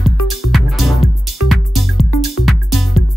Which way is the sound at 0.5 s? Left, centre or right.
Centre.